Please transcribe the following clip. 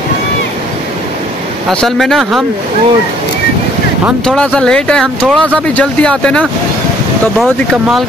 असल में ना हम थोड़ा सा लेट है, हम थोड़ा सा भी जल्दी आते ना तो बहुत ही कमाल।